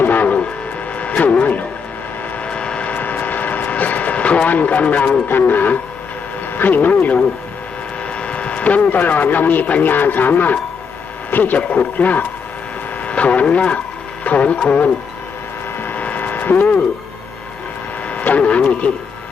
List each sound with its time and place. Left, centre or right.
0.0 s train: left
0.9 s vehicle: left
6.6 s a man's voice: left
8.2 s a man's voice: left
15.8 s vehicle: left
18.1 s speech: left